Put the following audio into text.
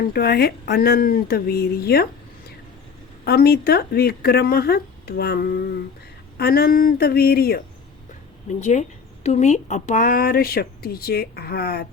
म्हणतो आहे अनंतवीर्य अमित विक्रम त्वम. अनंतवीर्य म्हणजे तुम्ही अपार शक्तीचे आहात.